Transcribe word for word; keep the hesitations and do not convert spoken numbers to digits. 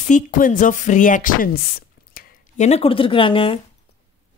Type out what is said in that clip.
Sequence of reactions. என்ன கொடுத்துருக்குறாங்க?